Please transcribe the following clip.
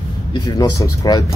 If you've not subscribed,